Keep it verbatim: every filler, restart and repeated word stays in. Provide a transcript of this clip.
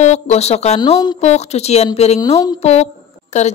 Gosokan numpuk, cucian piring numpuk.